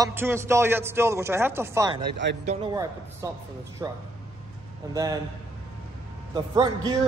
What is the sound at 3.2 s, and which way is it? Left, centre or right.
A man's voice, centre.